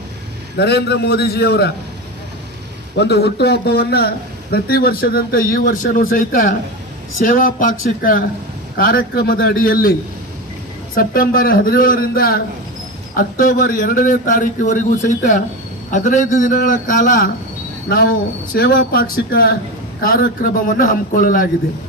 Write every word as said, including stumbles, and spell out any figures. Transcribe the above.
ನರೇಂದ್ರ ಮೋದಿಜಿಯವರ ಒಂದು ಹುಟ್ಟುಹಬ್ಬವನ್ನು ಪ್ರತಿ ವರ್ಷದಂತೆ ಈ ವರ್ಷನೂ ಸಹಿತ ಸೇವಾ ಪಾಕ್ಷಿಕ ಕಾರ್ಯಕ್ರಮದ ಅಡಿಯಲ್ಲಿ ಸೆಪ್ಟೆಂಬರ್ ಹದಿನೇಳರಿಂದ ಅಕ್ಟೋಬರ್ ಎರಡನೇ ತಾರೀಕಿನವರೆಗೂ ಸಹಿತ ಹದಿನೈದು ದಿನಗಳ ಕಾಲ ನಾವು ಸೇವಾ ಪಾಕ್ಷಿಕ ಕಾರ್ಯಕ್ರಮವನ್ನು ಹಮ್ಮಿಕೊಳ್ಳಲಾಗಿದೆ.